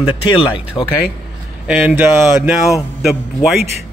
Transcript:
The tail light, okay? And now the white.